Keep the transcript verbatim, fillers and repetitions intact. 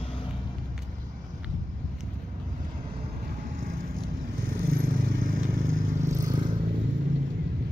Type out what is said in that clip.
(no speech)